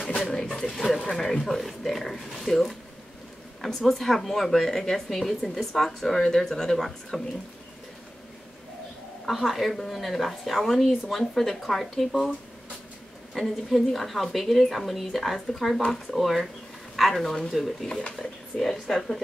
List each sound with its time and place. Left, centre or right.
0.2 s pigeon: centre
0.7 s speech: centre
9.3 s speech: centre
13.3 s speech: centre